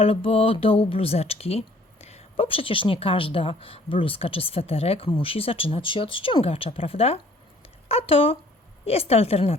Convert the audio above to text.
Albo dołu bluzeczki, bo przecież nie każda bluzka czy sweterek musi zaczynać się od ściągacza, prawda? A to jest alternatywa.